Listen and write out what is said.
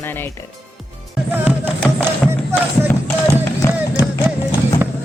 കാണാനായിട്ട്.